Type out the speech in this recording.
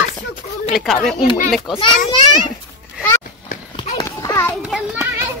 Le cabe un buen de cosas.